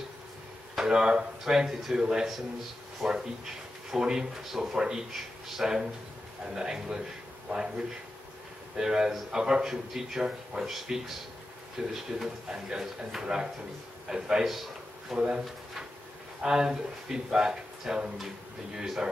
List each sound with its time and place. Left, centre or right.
0.7 s speech: centre
3.0 s speech: centre
3.9 s speech: centre
14.4 s a man's voice: centre
15.2 s speech: centre